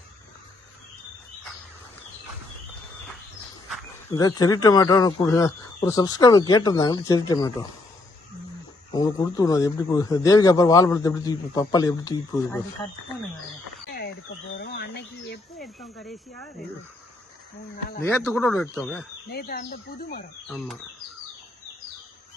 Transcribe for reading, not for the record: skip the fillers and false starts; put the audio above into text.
இந்த செரி டொமேட்டோன்னு கொடுங்க. ஒரு சப்ஸ்கிரைபர் கேட்டிருந்தாங்க, செரி டொமேட்டோ உங்களுக்கு கொடுத்து விடணும். அது எப்படி தேவிக்கு அப்புறம் வாழைப்பழத்தை எப்படி தூக்கி, பப்பாளி எப்படி தூக்கி போகுது பாரு. அது கட் பண்ணுங்க. எடுக்க போறோம். அன்னைக்கு எப்போ எடுத்தோம் கடைசியா? 2-3 நாள். நேற்று கூட ஒன்று எடுத்தோங்க. நேற்று அந்த புது மரம். ஆமாம்.